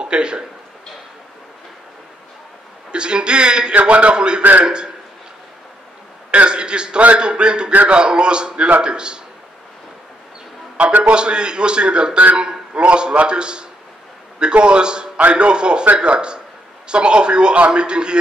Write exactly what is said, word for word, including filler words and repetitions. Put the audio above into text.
Occasion. It's indeed a wonderful event as it is trying to bring together lost relatives. I'm purposely using the term lost relatives because I know for a fact that some of you are meeting here.